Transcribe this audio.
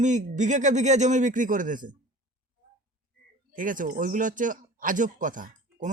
বিঘেকে বিঘে জমি বিক্রি করে দিয়েছে, ঠিক আছে? ওইগুলো হচ্ছে আজব কথা। কোনো।